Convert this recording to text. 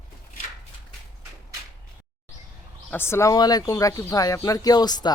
আসসালামু আলাইকুম রাকিব ভাই, আপনার কি অবস্থা?